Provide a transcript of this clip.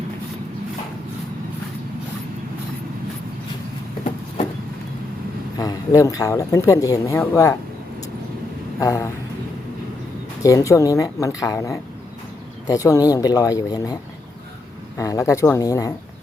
เริ่มขาวแล้วเพื่อนๆจะเห็นไหมครับว่า จะเห็นช่วงนี้ไหมมันขาวนะ แต่ช่วงนี้ยังเป็นรอยอยู่เห็นไหมฮะ แล้วก็ช่วงนี้นะฮะ